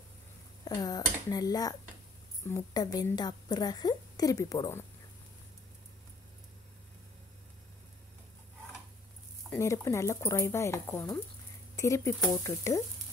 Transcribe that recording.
நல்லா முட்டை வெந்த பிறகு திருப்பி போடணும். நெருப்பு நல்லா குறைவாக இருக்கணும். திருப்பி போட்டுட்டு.